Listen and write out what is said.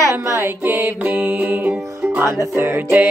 Mike gave me. On the third day.